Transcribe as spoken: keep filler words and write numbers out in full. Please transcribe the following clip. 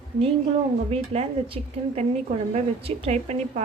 நீங்களும் உங்கள் வீட்டில் இந்த சிக்கன் தண்ணி குழம்பை வச்சு ட்ரை பண்ணி பா.